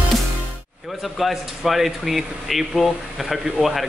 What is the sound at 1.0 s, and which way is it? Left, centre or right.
Speech, centre.